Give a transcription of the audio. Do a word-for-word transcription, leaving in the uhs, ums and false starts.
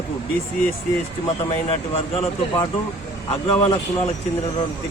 BC, SC, ST మత minority వర్గాలతో పాటు అగ్రవర్ణ కులాలకు చెందినటువంటి.